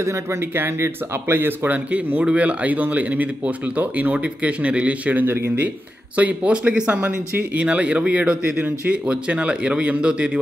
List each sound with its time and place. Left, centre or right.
0.0 s speech: right
0.6 s speech: right
2.2 s speech: right
5.2 s speech: right
6.1 s speech: right